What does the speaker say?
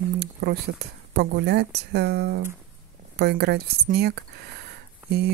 Просят погулять, поиграть в снег. И